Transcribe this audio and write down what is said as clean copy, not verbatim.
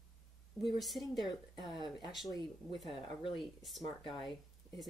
We were sitting there actually with a really smart guy. His